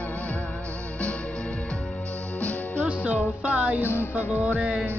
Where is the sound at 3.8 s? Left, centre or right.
Left.